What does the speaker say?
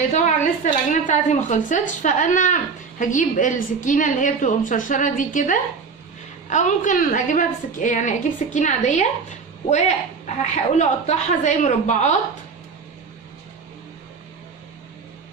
طبعا لسه العجينة بتاعتي ما خلصتش، فأنا هجيب السكينة اللي هي بتبقى مشرشره دي كده، أو ممكن اجيبها يعني أجيب سكينة عادية وهحاول اقطعها زي مربعات.